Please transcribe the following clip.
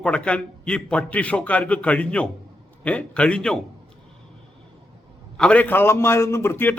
കൊടുക്കാൻ ഈ പട്ടിഷോക്കാർക്ക് കഴിഞ്ഞോ? കഴിഞ്ഞോ? അവരെ കള്ളന്മാരെന്നും വൃത്തികെട്ട.